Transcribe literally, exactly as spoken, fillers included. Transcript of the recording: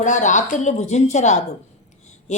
కూడా రాత్రులు భుజించరాదు.